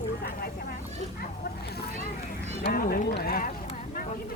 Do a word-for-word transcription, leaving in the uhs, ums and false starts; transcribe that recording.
น้องหมูอยู่ไหนอะ